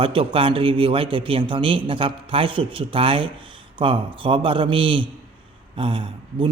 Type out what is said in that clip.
จบการรีวิวไว้แต่เพียงเท่านี้นะครับ ท้ายสุดสุดท้ายก็ขอบารมี บุญ